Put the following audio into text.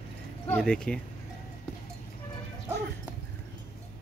ये देखिए।